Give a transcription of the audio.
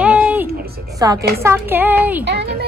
Sake, sake.